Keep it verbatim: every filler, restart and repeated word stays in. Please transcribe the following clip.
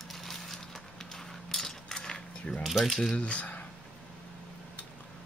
Three round dices.